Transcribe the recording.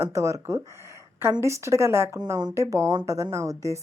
అంతవరకు. కండిస్టెడ్గా లేకుండా ఉంటే బావుంటదని నా ఉద్దేశం.